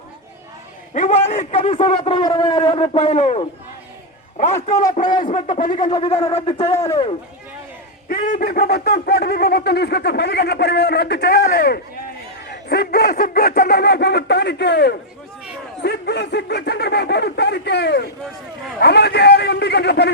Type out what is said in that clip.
ఇవ్వాలి కనీస వేతనం 26,000 రూపాయలు. రాష్ట్రంలో ప్రవేశపెట్టిన 10 గంటల విధానం రద్దు చేయాలి. టీడీపీ ప్రభుత్వం, కూటమి ప్రభుత్వం తీసుకొచ్చిన 10 గంటల పని విధానం రద్దు చేయాలి. సిగ్గు సిగ్గు చంద్రబాబు ప్రభుత్వానికి, సిగ్గు సిగ్గు చంద్రబాబు ప్రభుత్వానికి. అమలు చేయాలి 8 గంటల పని.